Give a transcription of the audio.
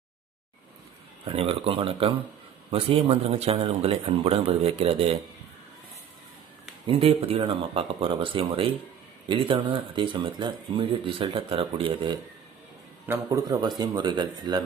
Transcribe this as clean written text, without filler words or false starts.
அனைவருக்கும் வணக்கம். வசிய மந்திரங்கள் சேனல் உங்களை அன்புடன் வரவேற்கிறது. இன்றைய பதிவில் நம்ம பார்க்க போகிற வசிய முறை எளிதான, அதே சமயத்தில் இம்மீடியட் ரிசல்ட்டாக தரக்கூடியது. நம்ம கொடுக்குற வசிய முறைகள் எல்லாமே.